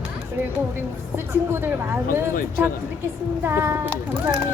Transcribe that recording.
그리고 우리 웁스 친구들 많은 부탁드리겠습니다. 감사합니다.